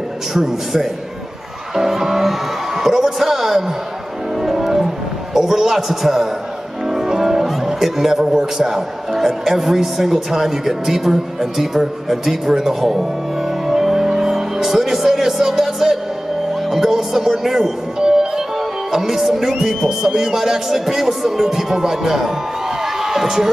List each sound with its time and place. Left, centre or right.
0.3 s a man's voice: centre
4.4 s music: centre
8.2 s a man's voice: right
13.7 s music: centre
16.7 s a man's voice: centre